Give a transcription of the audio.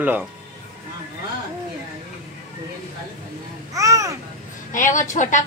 लो। एगो छोटा।